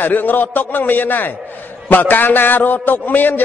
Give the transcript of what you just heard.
រឿងរត់ទុកហ្នឹងមានដែរ បើកាលណារត់ទុកមាន។